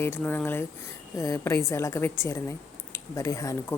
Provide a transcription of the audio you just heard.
ഞങ്ങൾ പ്രൈസുകളൊക്കെ വെച്ചിരുന്നത്. അപ്പോൾ റിഹാൻക്കും.